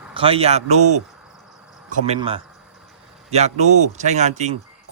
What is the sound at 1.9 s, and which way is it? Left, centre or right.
Speech, centre.